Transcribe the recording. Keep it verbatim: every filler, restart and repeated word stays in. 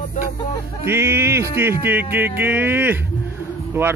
Kih, kih, kih, kih, kih. Luar.